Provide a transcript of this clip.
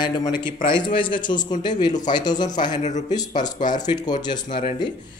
And మనకి price వైజ్గా చూసుకుంటే వీళ్ళు 5,500 rupees per square feet quote చేస్తున్నారండి.